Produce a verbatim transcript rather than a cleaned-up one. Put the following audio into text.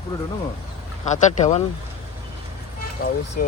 पुढे ठेव ना मग. आता ठेवा ना. पाऊस.